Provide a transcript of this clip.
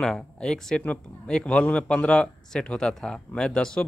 ना, एक सेट में, एक वॉल्यूम में 15 सेट होता था, मैं दसों।